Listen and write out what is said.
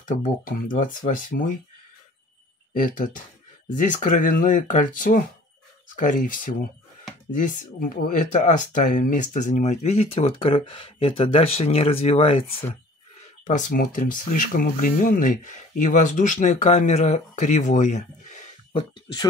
Боком. 28-й этот. Здесь кровяное кольцо, скорее всего. Здесь это оставим, место занимает. Видите, вот это дальше не развивается. Посмотрим. Слишком удлиненный и воздушная камера кривая. Вот сюда.